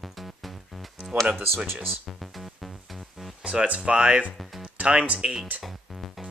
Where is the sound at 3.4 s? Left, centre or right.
Right.